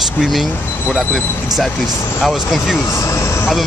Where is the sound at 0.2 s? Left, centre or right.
Centre.